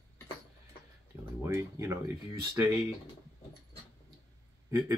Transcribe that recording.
The only way, you know, if you stay, if